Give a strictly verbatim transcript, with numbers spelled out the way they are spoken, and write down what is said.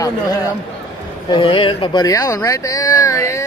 Hey, there's my buddy Alan right there.